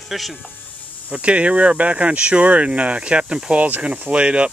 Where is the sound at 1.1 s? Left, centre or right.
Right.